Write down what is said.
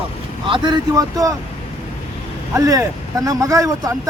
ಅದೇ ರೀತಿ ಇವತ್ತು ಅಲ್ಲಿ ತನ್ನ ಮಗ ಇವತ್ತು ಅಂತ.